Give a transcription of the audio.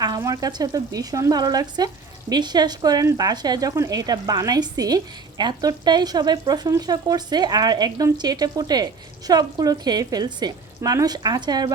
আমার কাছে তো ভীষণ ভালো লাগছে। বিশ্বাস করেন, বাসায় যখন এটা বানাইছি এতটাই সবাই প্রশংসা করছে আর একদম চেটে পুটে সবগুলো খেয়ে ফেলছে। মানুষ আচার।